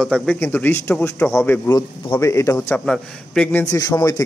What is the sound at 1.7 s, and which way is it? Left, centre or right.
Speech, left.